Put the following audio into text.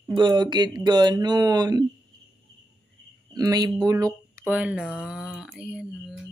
Bakit ganun? May bulok pala. Ayan o.